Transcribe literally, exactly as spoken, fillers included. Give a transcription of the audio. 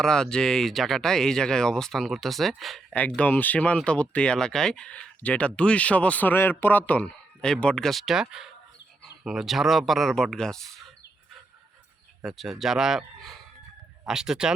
যে জায়গাটা, এই জায়গায় অবস্থান করতেছে, একদম সীমান্তবর্তী এলাকায়, যেটা দুইশো বছরের পুরাতন এই বটগাছটা, ঝাড়ুয়াপাড়ার বটগাছ। আচ্ছা, যারা আসতে চান।